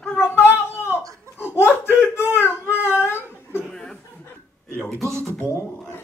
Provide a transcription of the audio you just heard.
Romeo, what you doing, man? Yo, does it boy?